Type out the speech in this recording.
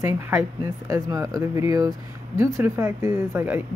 Same hypeness as my other videos, due to the fact is, like,